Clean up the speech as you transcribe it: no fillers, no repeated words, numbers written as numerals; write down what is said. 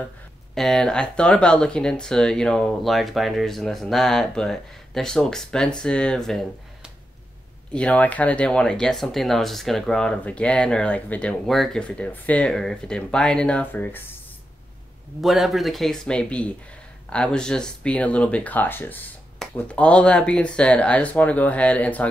And I thought about looking into, you know, large binders and this and that, but they're so expensive, and, you know, I kind of didn't want to get something that I was just going to grow out of again, or like if it didn't work, if it didn't fit, or if it didn't bind enough, or whatever the case may be. I was just being a little bit cautious. With all that being said, I just want to go ahead and talk